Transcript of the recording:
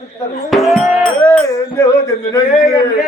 ఏందే ఓ.